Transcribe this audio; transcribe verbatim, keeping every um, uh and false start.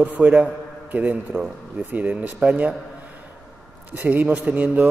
Fuera que dentro. Es decir, en España seguimos teniendo